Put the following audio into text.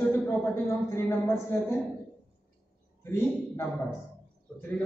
Property में हम three numbers लेते हैं, थ्री नंबर्स, तो थ्री।